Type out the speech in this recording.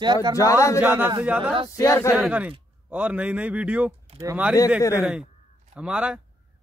ज़्यादा से ज़्यादा शेयर करें और नई नई वीडियो हमारी देखते रहें। हमारा।